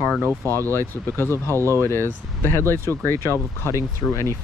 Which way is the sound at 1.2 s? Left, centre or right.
Left.